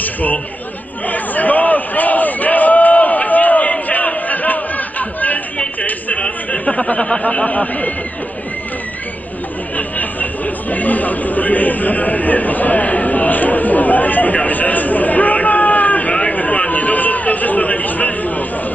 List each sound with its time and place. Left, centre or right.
0.0 s chatter: left
1.0 s a sound: left
6.2 s speech: left
9.8 s chatter: left